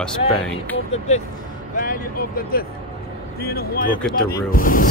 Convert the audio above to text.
West Bank. Valley of the Death. Valley of the Death. Do you know why? Look at the ruins.